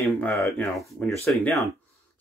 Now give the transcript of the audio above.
You know, when you're sitting down.